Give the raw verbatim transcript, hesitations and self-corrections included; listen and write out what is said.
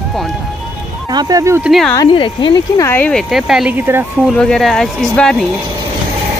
पौधा। यहाँ पे अभी उतने आ नहीं रखे हैं, लेकिन आए हुए थे पहले की तरह फूल वगैरह, आज इस बार नहीं है।